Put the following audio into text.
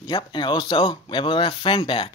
Yep, and also, we have a little friend back.